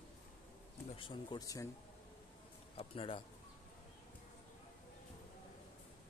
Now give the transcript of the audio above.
দর্শন করছেন আপনারা।